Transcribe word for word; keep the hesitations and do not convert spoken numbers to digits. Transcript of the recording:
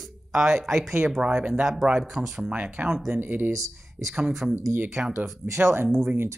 I, I pay a bribe and that bribe comes from my account, then it is, is coming from the account of Michelle and moving into